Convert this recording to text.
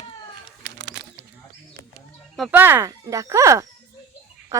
পাপা দেখো।